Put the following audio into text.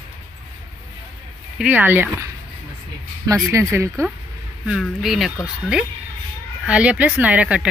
ఇది Alia muslin silk, V neck వస్తుంది. Alia plus Naira cut.